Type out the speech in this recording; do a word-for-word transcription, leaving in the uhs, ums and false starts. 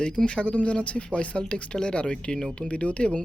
আলাইকুম, স্বাগতম জানাচ্ছি ফয়সাল টেক্সটাইলের আরও একটি নতুন ভিডিওতে। এবং